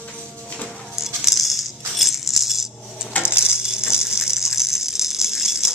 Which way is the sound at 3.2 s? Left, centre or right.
Centre.